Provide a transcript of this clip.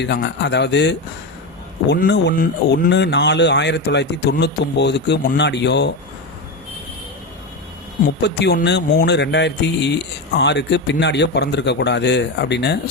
சொல்லியிருக்காங்க. அதாவது 1-1-4-1999க்கு முன்னாடியோ 31-3-2006க்கு பின்னாடியோ பிறந்திருக்கக்கூடாது அப்படின்னு.